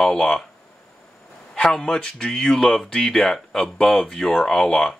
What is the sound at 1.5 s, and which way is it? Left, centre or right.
Speech, centre.